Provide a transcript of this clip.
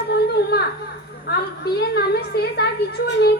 বন্ধু উমা। বিয়ের নামে শেষ আর কিছুই নেই।